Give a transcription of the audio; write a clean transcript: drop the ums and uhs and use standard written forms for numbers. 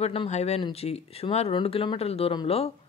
Highway నుంచి సుమారు 2 కిలోమీటర్ల దూరంలో.